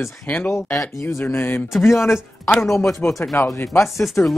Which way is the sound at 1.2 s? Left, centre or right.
Left.